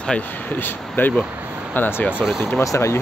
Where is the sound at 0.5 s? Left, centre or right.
Left.